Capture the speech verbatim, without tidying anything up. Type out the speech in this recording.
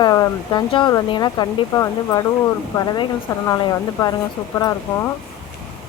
தஞ்சாவூர் வந்தீங்கன்னா கண்டிப்பாக வந்து வடுவூர் பறவைகள் சரணாலயம் வந்து பாருங்கள், சூப்பராக இருக்கும்.